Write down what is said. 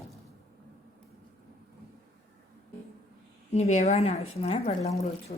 ഇനി വേവാൻ ആവശ്യമായ വെള്ളം കൂടെ ഒഴിച്ചു.